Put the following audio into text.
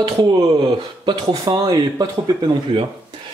Pas trop fin et pas trop épais non plus, hein.